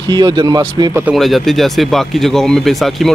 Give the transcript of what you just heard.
और जन्माष्टमी में पतंग उड़ाई जाती है, जैसे बाकी जगहों में बैसाखी में।